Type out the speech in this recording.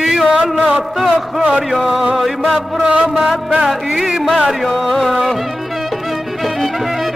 Όλο το χωριό, η μαυρώματα η Μαριό.